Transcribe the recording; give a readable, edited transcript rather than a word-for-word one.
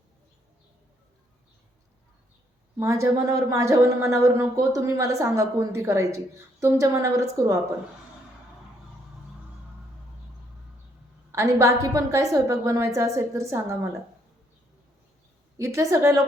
माझ्या मनावर नको, तुम्ही मला सांगा कोणती करायची, तुमच्या मनावरच करू आपण. आणि बाकी पण काय स्वयंपाक बनवायचा असेल तर सांगा मला. इथल्या सगळ्या लोक.